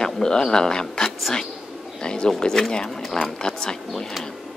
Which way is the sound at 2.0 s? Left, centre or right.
Left.